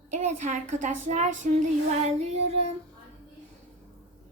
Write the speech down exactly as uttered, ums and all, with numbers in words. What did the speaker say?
Evet arkadaşlar, şimdi yuvarlıyorum.